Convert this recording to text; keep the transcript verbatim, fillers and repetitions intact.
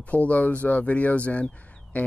Pull those uh, videos in.